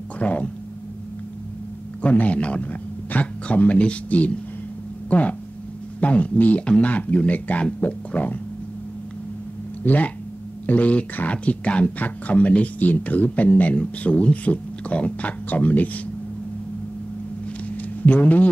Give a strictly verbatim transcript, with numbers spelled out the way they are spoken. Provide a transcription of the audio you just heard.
ครอง ก็แน่นอนว่าพรรคคอมมิวนิสต์จีน ก็ ต้องมีอำนาจอยู่ในการปกครอง และ เลขาธิการพรรคคอมมิวนิสต์จีนถือเป็นแหล่งสูงสุดของพรรคคอมมิวนิสต์ เดี๋ยวนี้